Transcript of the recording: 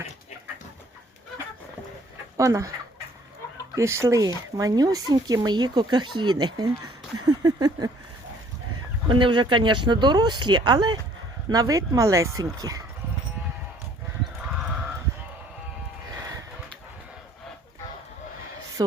Вона. Пішли манюсінькі мої кокахіни. Вони вже, звісно, дорослі, але на вид малесенькі.